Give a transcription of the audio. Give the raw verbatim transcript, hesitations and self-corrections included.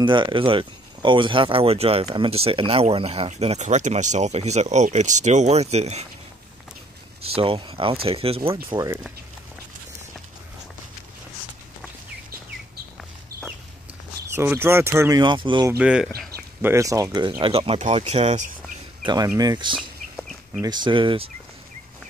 That it was like, oh, it was a half hour drive. I meant to say an hour and a half. Then I corrected myself, and he's like, oh, it's still worth it. So I'll take his word for it. So the drive turned me off a little bit, but it's all good. I got my podcast, got my mix, my mixes.